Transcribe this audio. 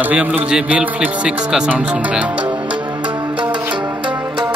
अभी हम लोग JBL Flip 6 का साउंड सुन रहे हैं।